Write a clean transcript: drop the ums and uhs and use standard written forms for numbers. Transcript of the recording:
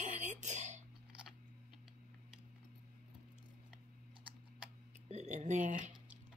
Got it. Get it in there.